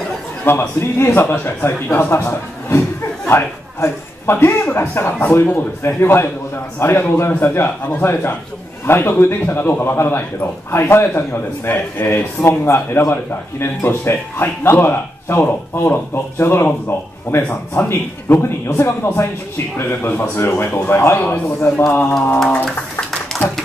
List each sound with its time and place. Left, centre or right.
0.5 s a man's voice: left
12.4 s a man's voice: left
22.7 s a sound: centre